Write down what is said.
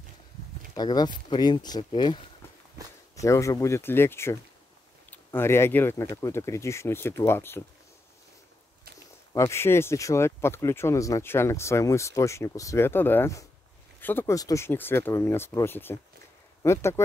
Тогда, в принципе, тебе уже будет легче реагировать на какую-то критичную ситуацию. Вообще, если человек подключен изначально к своему источнику света, да? Что такое источник света, вы меня спросите? Ну, это такое.